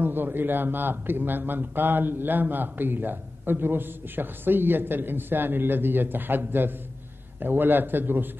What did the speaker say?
انظر إلى من قال لا ما قيل. ادرس شخصية الإنسان الذي يتحدث ولا تدرس.